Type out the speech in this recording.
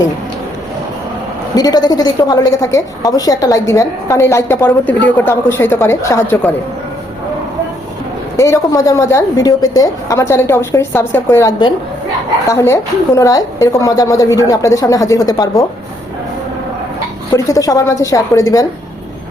ভিডিওটা দেখে যদি একটু ভালো লেগে থাকে অবশ্যই একটা লাইক দিবেন, কারণ এই লাইকটা পরবর্তী ভিডিও করতে আমাকে উৎসাহিত করে, সাহায্য করে। এইরকম মজার মজার ভিডিও পেতে আমার চ্যানেলটি অবশ্যই সাবস্ক্রাইব করে রাখবেন, তাহলে পুনরায় এরকম মজার মজার ভিডিও নিয়ে আপনাদের সামনে হাজির হতে পারবো। পরিচিত সবার মাঝে শেয়ার করে দিবেন।